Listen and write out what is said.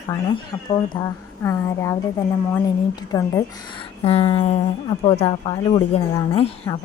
ആണ്. അപ്പോൾ ഇതാ രാവിലെ തന്നെ മോൻ എണീറ്റിട്ടുണ്ട്. അപ്പോൾ ഇതാ പാല് കുടിക്കുന്നതാണ്. അപ്പോൾ.